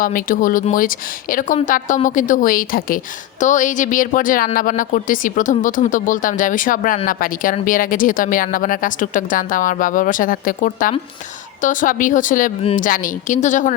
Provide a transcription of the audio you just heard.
একটু হলুদ মরিচ, এরকম তারতম্য কিন্তু হয়েই থাকে। তো এই যে বিয়ের পর যে রান্নাবান্না করতেছি, প্রথম প্রথম তো বলতাম যে আমি সব রান্না পারি, কারণ বিয়ের আগে যেহেতু আমি রান্নাবান্নার কাজ টুকটাক জানতাম, আমার বাবার বাসায় থাকতে করতাম, তো সবই হচ্ছিল জানি। কিন্তু যখন